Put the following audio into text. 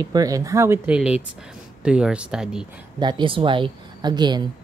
And how it relates to your study. That is why, again,